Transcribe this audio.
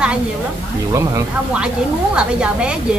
Nhiều lắm. Nhiều lắm hả? Ông ngoại chỉ muốn là bây giờ bé về.